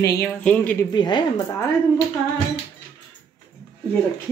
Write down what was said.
नहीं है हींग की डिब्बी है, हम बता रहे हैं तुमको कहाँ है, ये रखी।